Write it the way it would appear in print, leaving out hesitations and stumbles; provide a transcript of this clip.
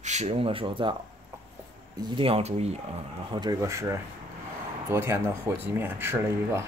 使用的时候一定要注意啊。然后这个是昨天的火鸡面，吃了一个。